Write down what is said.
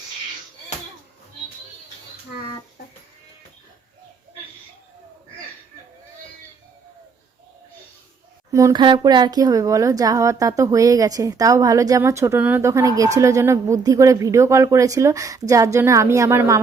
মন খারাপ করে আর কি হবে বলো, যা হওয়ার তা তো হয়ে গেছে। তাও ভালো যে আমার ছোটো ননদ ওখানে গেছিলো জন্য বুদ্ধি করে ভিডিও কল করেছিল, যার জন্য আমি আমার মামা।